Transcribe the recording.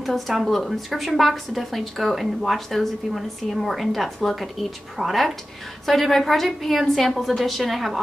Those down below in the description box, so definitely go and watch those if you want to see a more in-depth look at each product. So I did my Project Pan Samples edition. I have